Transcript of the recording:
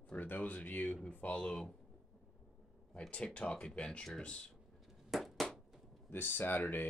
For those of you who follow my TikTok adventures, this Saturday